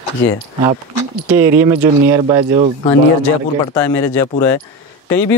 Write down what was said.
ये है। आपके एरिया में जो नियर बाय जो हाँ, नियर जयपुर पड़ता है, मेरे जयपुर है, कहीं भी।